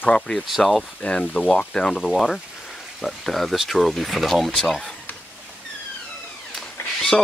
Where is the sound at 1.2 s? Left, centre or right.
Left.